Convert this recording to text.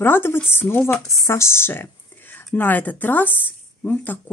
Радовать снова саше. На этот раз он такой.